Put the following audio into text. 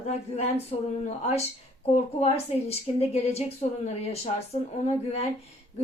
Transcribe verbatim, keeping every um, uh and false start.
Güven sorununu aş. Korku varsa ilişkinde gelecek sorunları yaşarsın. Ona güven.